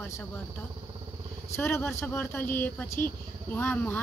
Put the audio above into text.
वर्ष व्रत, 16 वर्ष व्रत लिएपछि उहाँ।